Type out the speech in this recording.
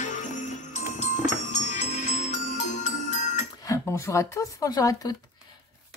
Bonjour à tous, bonjour à toutes.